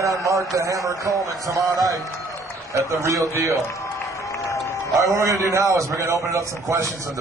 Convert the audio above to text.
On Mark the Hammer Coleman tomorrow night at The Real Deal. All right, what we're going to do now is we're going to open it up some questions from the